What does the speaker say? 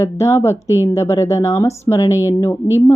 ಶ್ರದ್ಧಾಭಕ್ತಿಯಿಂದ ಬರೆದ ನಾಮಸ್ಮರಣೆಯನ್ನು ನಿಮ್ಮ.